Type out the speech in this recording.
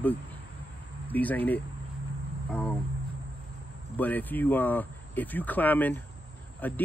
Boot. These ain't it. But if you climbing a